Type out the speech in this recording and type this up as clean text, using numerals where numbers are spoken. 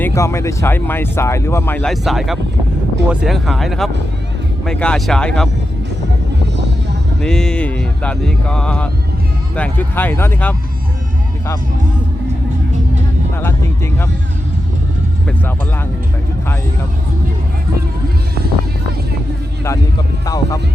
นี่ก็ไม่ได้ใช้ไม้สายหรือว่าไม้ไร้สายครับ กลัวเสียงหายนะครับ ไม่กล้าใช้ครับ นี่ตอนนี้ก็แต่งชุดไทยเนาะนี่ครับ นี่ครับ น่ารักจริง ๆ ครับ เป็นสาวฝรั่งแต่งชุดไทยครับ ด้านนี้ก็เป็นเต้าครับ